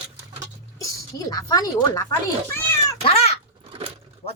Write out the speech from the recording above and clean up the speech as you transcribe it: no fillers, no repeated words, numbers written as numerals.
ইস, কি লাফানি ও লাফানি, দাঁড়া।